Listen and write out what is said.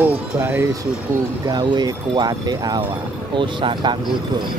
Obahe suku gawe kuwate awak. Osaka nggodha.